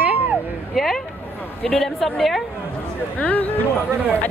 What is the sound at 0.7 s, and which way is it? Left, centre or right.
A woman's voice, centre.